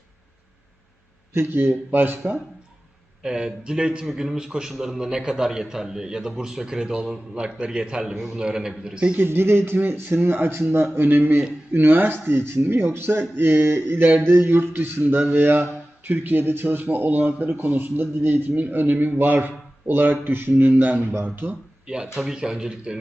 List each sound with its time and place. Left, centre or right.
1.3 s speech: right
1.7 s speech: right
3.2 s a man's voice: centre
4.0 s a man's voice: centre
4.4 s a man's voice: centre
8.1 s a man's voice: centre
9.1 s a man's voice: right
14.4 s a man's voice: right
21.8 s a man's voice: centre